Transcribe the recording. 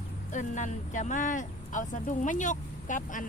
เอิ้นนั่นจะมาเอาสะดุ้งมายกกับอัน